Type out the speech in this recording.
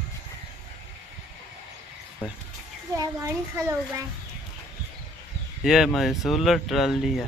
ये हमारी खड़ा हुआ है। ये हमारी सोलर ट्राली है।